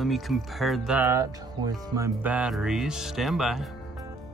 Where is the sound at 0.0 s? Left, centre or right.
Centre.